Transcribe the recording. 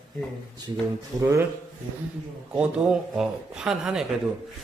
예. 지금 불을 꺼도 환하네. 그래도.